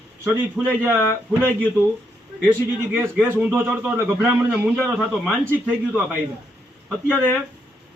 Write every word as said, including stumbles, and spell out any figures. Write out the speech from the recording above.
શરીર ફૂલાઈ જાય, ફૂલાઈ ગયું હતું, acidity, gas gas ઊંધો ચડતો એટલે ગભરામણને મુંજારો થતો, માનસિક થઈ ગયું હતું આ ભાઈને. અત્યારે.